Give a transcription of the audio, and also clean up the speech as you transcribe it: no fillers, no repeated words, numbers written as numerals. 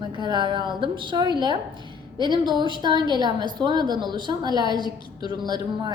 Kararı aldım. Şöyle, benim doğuştan gelen ve sonradan oluşan alerjik durumlarım var.